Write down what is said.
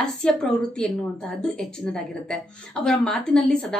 ಹಾಸ್ಯ ಪ್ರವೃತ್ತಿ ಎನ್ನುವಂತಹದ್ದು ಹೆಚ್ಚಿನದಾಗಿರುತ್ತೆ. ಅವರ ಮಾತಿನಲ್ಲಿ ಸದಾ.